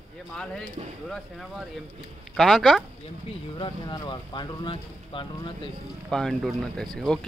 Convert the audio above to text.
ये माल है हिवरा सेनावार MP। कहाँ का? MP Hivra सेनारवार, पांढुर्णा, पांढुर्णा तहसील। पांढुर्णा तहसील, ओके।